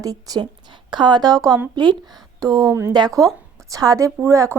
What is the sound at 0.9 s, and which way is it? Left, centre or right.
A woman's voice, right.